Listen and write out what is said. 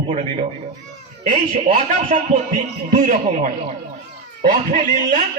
করে দিল। এই ওয়াকাফ সম্পত্তি দুই রকম হয়, ওয়াকফে লিল্লাহ।